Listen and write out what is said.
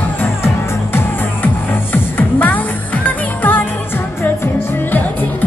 玛尼玛尼唱着前世的情。